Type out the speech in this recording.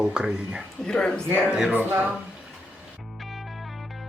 Україні! Героям слава! Героям слава!